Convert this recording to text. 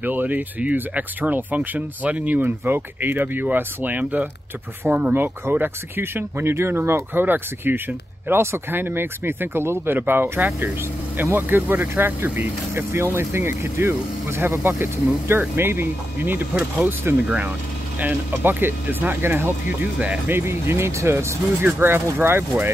Ability to use external functions, letting you invoke AWS Lambda to perform remote code execution. When you're doing remote code execution, it also kind of makes me think a little bit about tractors. And what good would a tractor be if the only thing it could do was have a bucket to move dirt? Maybe you need to put a post in the ground, and a bucket is not going to help you do that. Maybe you need to smooth your gravel driveway.